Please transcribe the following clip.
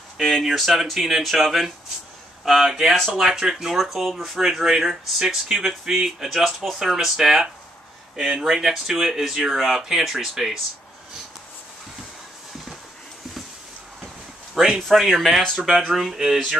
And your 17-inch oven. Gas electric Norcold refrigerator, 6 cubic feet, adjustable thermostat, and right next to it is your pantry space. Right in front of your master bedroom is your